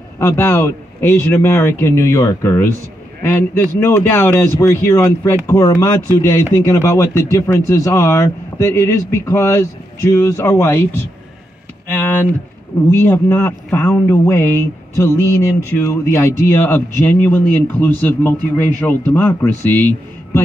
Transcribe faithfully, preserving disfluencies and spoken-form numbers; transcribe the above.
About Asian American New Yorkers. And there's no doubt, as we're here on Fred Korematsu Day thinking about what the differences are, that it is because Jews are white and we have not found a way to lean into the idea of genuinely inclusive multiracial democracy. But